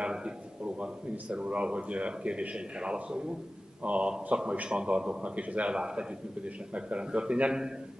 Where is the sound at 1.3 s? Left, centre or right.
Right.